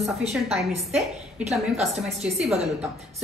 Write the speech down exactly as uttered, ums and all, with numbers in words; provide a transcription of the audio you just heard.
Sufficient time ఇస్తే ఇట్లా మేము కస్టమైజ్ చేసి ఇవ్వగలుగుతాం. సో.